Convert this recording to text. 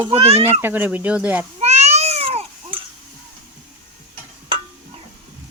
প্রতিদিন একটা করে ভিডিও দেয়।